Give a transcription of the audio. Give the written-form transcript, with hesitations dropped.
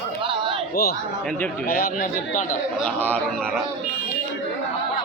ఓ. ఎంత చెప్తివి? 16.5 చెప్తా. 16.5.